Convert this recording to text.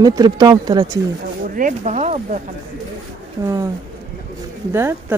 المتر بتاعه ب30. والرب اهو ب 50. ده.